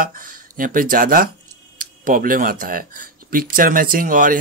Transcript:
यहाँ पे ज़्यादा प्रॉब्लम आता है। पिक्चर मैचिंग और।